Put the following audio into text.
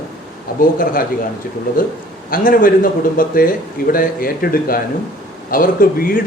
അബൂബക്കർ ഹാജി കാണിച്ചിട്ടുള്ളത്. അങ്ങനെ വരുന്ന കുടുംബത്തെ ഇവിടെ ഏറ്റെടുക്കാനും അവർക്ക് വീട്